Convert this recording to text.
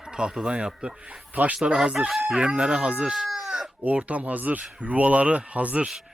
Tahtadan yaptı. Taşları hazır, yemleri hazır, ortam hazır, yuvaları hazır.